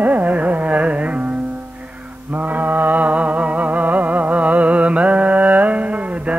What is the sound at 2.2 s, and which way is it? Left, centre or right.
Music, right.